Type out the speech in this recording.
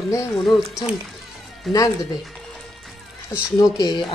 Ne wana tim nerm dibe. Hiş nake.